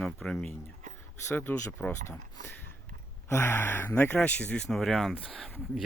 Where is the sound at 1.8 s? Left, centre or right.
Centre.